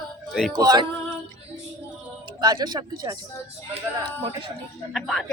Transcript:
এই প্রসাদ। গাজর সবকিছু আছে, মটরশুঁটি। আর পাতে।